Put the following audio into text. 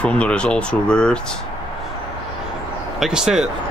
Fronder is also weird. Like I said,